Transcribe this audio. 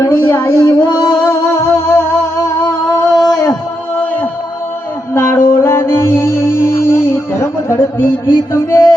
આઈ હોય નાડોલાની ધર્મ ધરતીથી તમે.